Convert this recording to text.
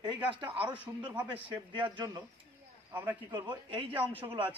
এই গাছটা আরও সুন্দরভাবে শেপ দেওয়ার জন্য আমরা কি করব, এই যে অংশগুলো আছে।